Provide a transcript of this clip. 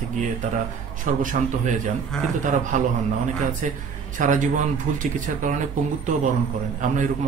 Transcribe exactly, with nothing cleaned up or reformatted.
গিয়ে তারা সর্বশান্ত হয়ে যান, কিন্তু তারা ভালো হন না। অনেকে আছে সারা জীবন ভুল চিকিৎসার কারণে পঙ্গুত্ব বরণ করেন। আমরা এরকম।